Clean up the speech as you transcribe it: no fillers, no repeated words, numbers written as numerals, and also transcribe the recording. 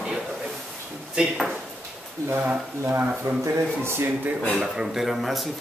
Sí. La frontera eficiente o la frontera más